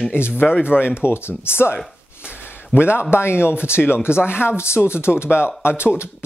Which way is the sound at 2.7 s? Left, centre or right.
Left.